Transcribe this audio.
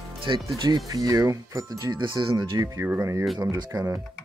Take the GPU, put the this isn't the GPU we're going to use, I'm just kind of